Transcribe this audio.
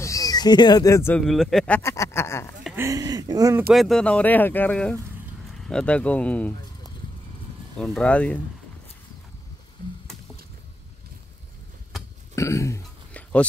Sí, ya te. Un cuento, una oreja carga. Hasta con radio. José.